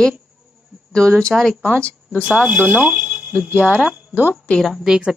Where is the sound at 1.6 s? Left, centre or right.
Centre.